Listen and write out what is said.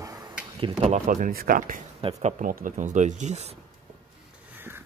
Que ele tá lá fazendo escape. Vai ficar pronto daqui uns 2 dias.